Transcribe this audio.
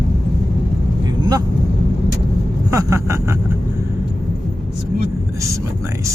Yun na. Smooth. Smooth, nice.